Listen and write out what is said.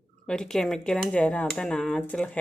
ഒരു കെമിക്കലും ചേരാത്ത നാച്ചുറൽ.